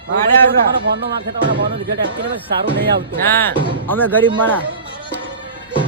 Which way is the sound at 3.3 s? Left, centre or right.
Centre.